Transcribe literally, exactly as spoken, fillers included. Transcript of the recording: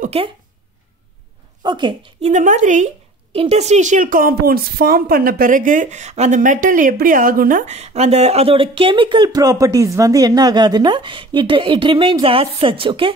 Okay okay இந்த மாதிரி interstitial compounds form பண்ண பிறகு அந்த மெட்டல் எப்படி ஆகும்னா அந்த அதோட கெமிக்கல் ப்ராப்பர்ட்டிஸ் வந்து என்ன ஆகாதுன்னா it it remains as such okay.